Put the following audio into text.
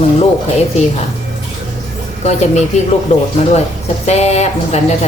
หนึ่งลูกค่ะ FC ค่ะ ก็จะมีพริกลูกโดดมาด้วยแซ่บๆเหมือนกันนะคะ